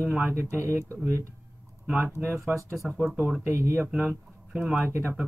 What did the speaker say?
Market ने एक wait, market ने फर्स्ट सपोर्ट तोड़ते ही अपना फिर मार्केट अपना।